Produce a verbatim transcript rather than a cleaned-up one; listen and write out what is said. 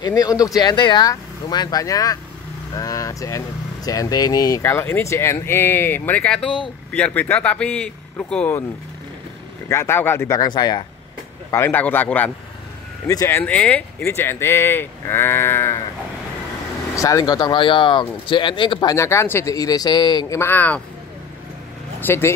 Ini untuk J N T ya, lumayan banyak. Nah, J N, J N T ini. Kalau ini J N E, mereka itu biar beda tapi rukun. Nggak tahu kalau di belakang saya. Paling takut-takuran. Ini J N E, ini J N T. Nah, saling gotong royong. J N E kebanyakan C D I Racing. Eh, maaf. C D